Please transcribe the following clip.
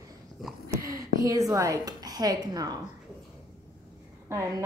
He's like, heck no. I'm